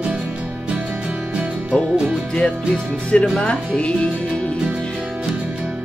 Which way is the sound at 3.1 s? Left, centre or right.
Left.